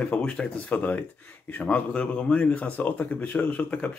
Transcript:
פארוואס שטייט עס פארדרייט? איז שוין מסביר דער רבי ר' מיילעך אז ס'האט טאקע בשורש האט טאקע א.